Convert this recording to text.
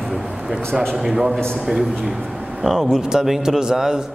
O que é que você acha melhor nesse período de... Não, o grupo está bem entrosado.